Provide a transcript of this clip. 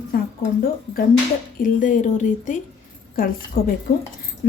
ಹಾಕ್ಕೊಂಡು ಗಂಟು ಇಲ್ಲದೆ ಇರೋ ರೀತಿ ಕಲಿಸ್ಕೋಬೇಕು.